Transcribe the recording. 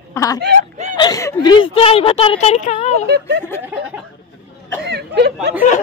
বৃষ্টি আইবা, তাড়াতাড়ি খাও।